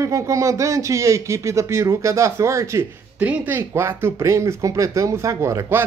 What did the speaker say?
Com o comandante e a equipe da Peruca da Sorte. 34 prêmios completamos agora. Quase.